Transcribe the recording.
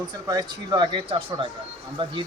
Wholesale price ছিল আগে 400 টাকা, আমরা দিয়ে।